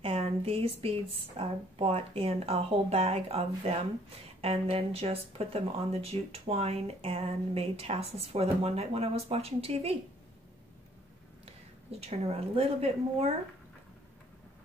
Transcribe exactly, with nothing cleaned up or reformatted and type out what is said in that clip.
And these beads I bought in a whole bag of them and then just put them on the jute twine and made tassels for them one night when I was watching T V. Turn around a little bit more.